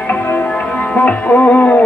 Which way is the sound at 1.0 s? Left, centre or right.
Left.